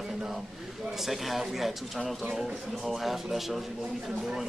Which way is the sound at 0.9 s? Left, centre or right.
Centre.